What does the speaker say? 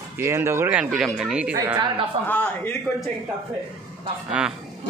ఏందో కూడా కనిపించడం లేదు నీట్గా. ఇది కొంచెం తప్పే.